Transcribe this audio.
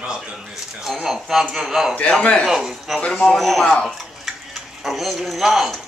Mouth doesn't mean it counts. I'm not trying to get it out. Get them in. Put them all in your mouth. I won't go down.